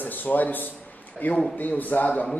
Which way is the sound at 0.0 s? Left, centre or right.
Left.